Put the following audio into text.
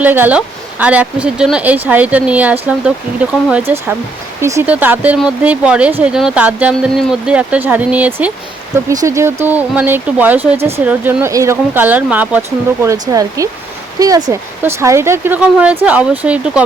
গেল। আর এক পিসের জন্য এই শাড়িটা নিয়ে আসলাম। তো কীরকম হয়েছে, পিসি তো তাঁতের মধ্যেই পড়ে, সেই জন্য তাঁত জামদানির মধ্যেই একটা শাড়ি নিয়েছি। তো পিসু যেহেতু মানে একটু বয়স হয়েছে, সেটার জন্য এইরকম কালার মা পছন্দ করেছে আর কি, ঠিক আছে। তো শাড়িটা কীরকম হয়েছে অবশ্যই একটু।